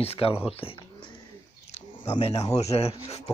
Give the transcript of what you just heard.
Lhoty. Máme nahoře v